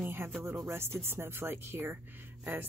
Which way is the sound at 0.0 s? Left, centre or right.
Right.